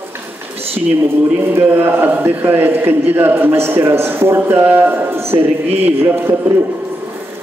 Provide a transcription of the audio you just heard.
В синем углу ринга отдыхает кандидат в мастера спорта Сергей Жовтобрюх.